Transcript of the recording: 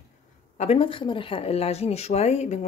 قبل ما تخمر العجينة شوي.